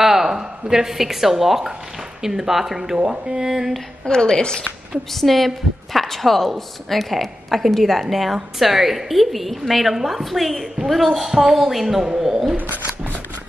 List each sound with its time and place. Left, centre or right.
0.0 s speech: centre
4.0 s a woman's voice: left
5.1 s a woman's voice: centre
12.5 s a sound: right